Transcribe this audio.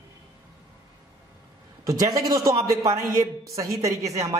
तो जैसे कि दोस्तों आप देख पा रहे हैं ये सही तरीके से हमारे।